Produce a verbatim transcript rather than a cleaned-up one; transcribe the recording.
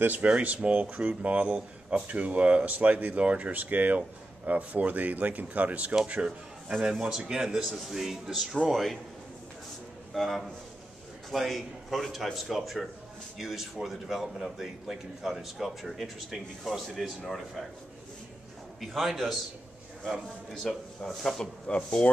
This very small, crude model up to uh, a slightly larger scale uh, for the Lincoln Cottage sculpture. And then once again, this is the destroyed um, clay prototype sculpture used for the development of the Lincoln Cottage sculpture. Interesting because it is an artifact. Behind us um, is a, a couple of uh, boards.